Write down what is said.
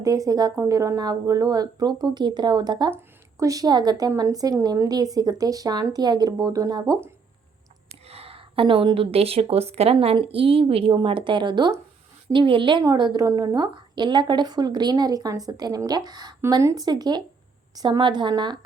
ಸಿಗಾಕೊಂಡಿರೋ ನಾವುಗಳು ಅಪರೂಪಕ್ಕೆ ಈ ಥರ ಹೋದಾಗ ಖುಷಿ ಆಗುತ್ತೆ, ಮನಸ್ಸಿಗೆ ನೆಮ್ಮದಿ ಸಿಗುತ್ತೆ, ಶಾಂತಿಯಾಗಿರ್ಬೋದು ನಾವು ಅನ್ನೋ ಒಂದು ಉದ್ದೇಶಕ್ಕೋಸ್ಕರ ನಾನು ಈ ವಿಡಿಯೋ ಮಾಡ್ತಾ ಇರೋದು. ನೀವು ಎಲ್ಲೇ ನೋಡಿದ್ರೂ ಎಲ್ಲ ಕಡೆ ಫುಲ್ ಗ್ರೀನರಿ ಕಾಣಿಸುತ್ತೆ ನಿಮಗೆ. ಮನಸ್ಸಿಗೆ ಸಮಾಧಾನ.